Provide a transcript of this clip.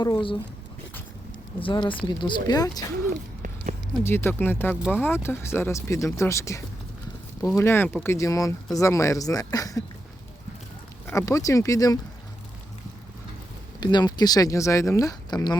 Морозу. Зараз мінус 5. Діток не так багато. Зараз підемо трошки погуляємо, поки Дімон замерзне. А потім підемо в кишеню зайдемо, да? Там на